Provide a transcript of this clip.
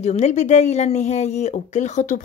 من البداية للنهاية وكل خطوة.